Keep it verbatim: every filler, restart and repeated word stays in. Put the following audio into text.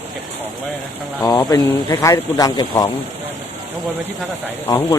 เก็บของไว้นะข้างล่าง อ๋อเป็นคล้ายๆกุดังเก็บของ ข้างบนเป็นที่พักอาศัยด้วย อ๋อข้างบน